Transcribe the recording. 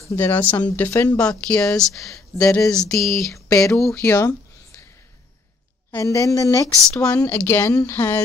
There are some Dieffenbachias. There is the Peru here. And then the next one again